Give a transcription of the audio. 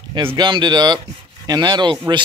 Has gummed it up, and that'll